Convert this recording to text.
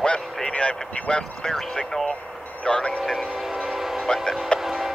West, 8950 West, clear signal, Darlington, West End.